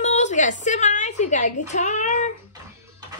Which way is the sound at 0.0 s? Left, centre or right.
Left.